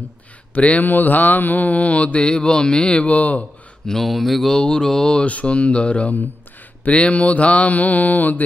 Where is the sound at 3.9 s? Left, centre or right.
Centre.